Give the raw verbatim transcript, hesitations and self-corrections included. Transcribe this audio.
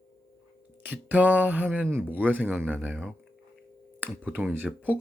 기타 하면 뭐가 생각나나요? 보통 이제 포크.